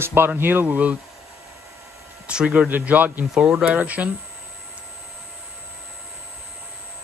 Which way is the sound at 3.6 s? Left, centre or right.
Right.